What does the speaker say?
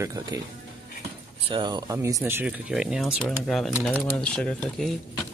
Cookie. So I'm using the sugar cookie right now, so we're going to grab another one of the sugar cookie.